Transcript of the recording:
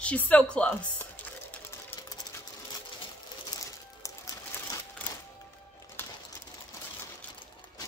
She's so close.